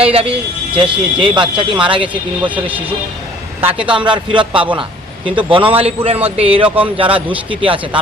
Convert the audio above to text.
এই দাবি যে বাচ্চাটি মারা গেছে 3 বছরের শিশু, তাকে তো আমরা আর ফেরত পাবো না, কিন্তু বনমালীপুরের মধ্যে এইরকম যারা দুষ্কৃতী আছে